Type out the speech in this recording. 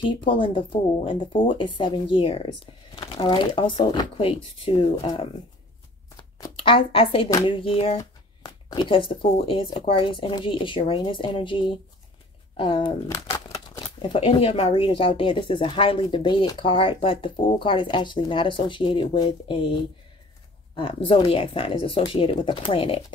Keep pulling the Fool, and the Fool is 7 years. All right. Also equates to, I say the new year because the Fool is Aquarius energy. It's Uranus energy. And for any of my readers out there, this is a highly debated card, but the Fool card is actually not associated with a zodiac sign. It's associated with a planet.